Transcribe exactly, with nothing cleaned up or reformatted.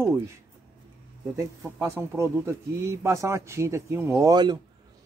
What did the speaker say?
Hoje. Eu tenho que passar um produto aqui, passar uma tinta aqui, um óleo.